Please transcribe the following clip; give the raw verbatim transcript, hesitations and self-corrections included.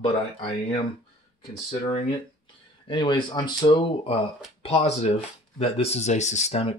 But I, I am considering it. Anyways, I'm so uh, positive that this is a systemic